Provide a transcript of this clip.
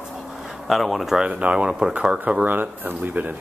I don't want to drive it now. I want to put a car cover on it and leave it in.